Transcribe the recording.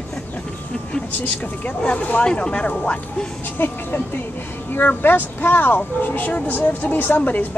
And she's going to get that fly no matter what. She can be your best pal. She sure deserves to be somebody's best.